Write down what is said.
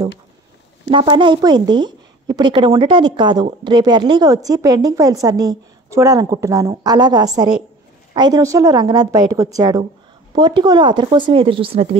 నా పని అయిపోయింది. ఇప్పుడు ఇక్కడ ఉండటానికి కాదు, రేపు ఎర్లీగా వచ్చి పెండింగ్ ఫైల్స్ అన్నీ చూడాలనుకుంటున్నాను. అలాగా, సరే. 5 నిమిషాల్లో రంగనాథ్ బయటకు వచ్చాడు. పోర్టికోలో అతని కోసం ఎదురు చూస్తున్న.